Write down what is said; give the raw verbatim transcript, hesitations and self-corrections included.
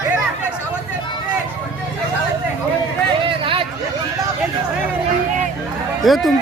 हे तुम.